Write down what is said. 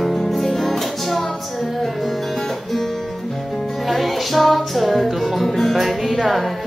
ที่ฉันชอบเธอ ให้ชอบเธอก็คงเป็นไปไม่ได้